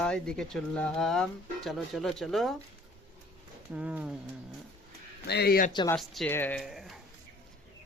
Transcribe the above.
দিকে চললাম, চলো চলো চলো। এই আর চল আসছে।